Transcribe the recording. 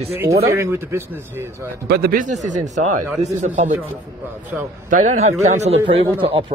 You're interfering with the business here. So but the business is inside. No, this is a public. On the footpath, so they don't have council approval to operate.